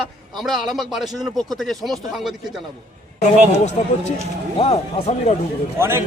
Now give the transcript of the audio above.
আমরা আরামবাগ বার অ্যাসোসিয়েশনের পক্ষ থেকে সমস্ত সাংবাদিককে জানাবো। ব্যবস্থা করছি, হ্যাঁ, আসামিরা ঢুকবে। অনেক।